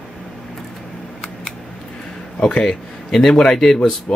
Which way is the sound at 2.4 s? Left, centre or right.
Left.